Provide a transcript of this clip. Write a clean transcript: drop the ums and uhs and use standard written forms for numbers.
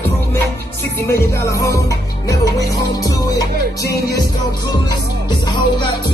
Improvement, $60 million home, never went home to it. Genius, don't clueless. It's a whole lot.